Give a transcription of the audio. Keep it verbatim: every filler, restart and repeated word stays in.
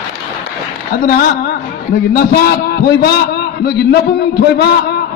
ꯑꯗꯨꯅ ꯅꯣꯏꯒꯤ ꯅꯆꯥ ꯊꯣꯏꯕ, ꯅꯣꯏꯒꯤ ꯅꯕꯨꯡ ꯊꯣꯏꯕ।